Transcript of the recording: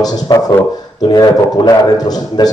Ese espazo de Unidade Popular, dentro dese.